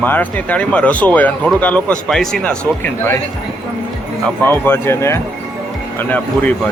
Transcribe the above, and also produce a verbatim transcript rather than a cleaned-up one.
મહારાષ્ટ્રની થાળીમાં રસો હોય અને થોડુંક આ લોકો સ્પાઇસીના શોખીન ભાઈ. આ પાઉંભાજી અને અને આ પૂરી ભાજી.